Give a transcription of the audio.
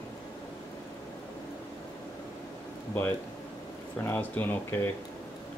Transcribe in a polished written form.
But for now it's doing okay.